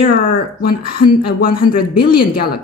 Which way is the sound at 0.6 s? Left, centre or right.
Left.